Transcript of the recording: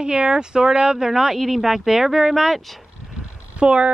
Here, sort of. They're not eating back there very much. For